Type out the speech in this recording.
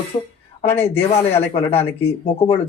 అలానే దేవాలయాలకు వెళ్ళడానికి, మొక్కుబడులు.